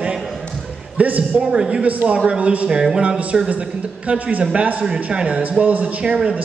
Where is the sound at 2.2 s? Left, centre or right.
Right.